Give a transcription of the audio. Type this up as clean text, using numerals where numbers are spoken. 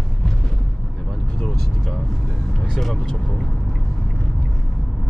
네, 많이 부드러워지니까 네. 엑셀감도 좋고.